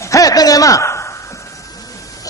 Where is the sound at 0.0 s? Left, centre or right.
Left.